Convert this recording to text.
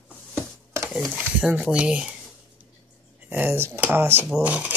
As simply as possible.